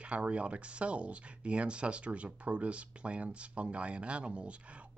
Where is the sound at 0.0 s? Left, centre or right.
Right.